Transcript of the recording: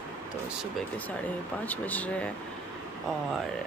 तो सुबह के 5:30 बज रहे हैं और।